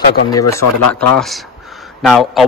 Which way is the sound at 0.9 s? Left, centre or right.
Centre.